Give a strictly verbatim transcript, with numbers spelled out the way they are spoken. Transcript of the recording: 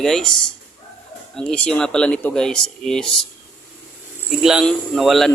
Guys, ang issue nga pala nito guys is biglang nawalan.